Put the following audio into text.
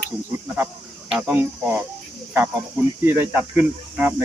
สูงสุดนะครับต้องขอกราบขอบคุณที่ได้จัดขึ้นนะครับใน